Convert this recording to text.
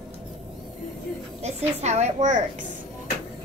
This is how it works.